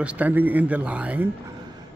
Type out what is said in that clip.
Standing in the line.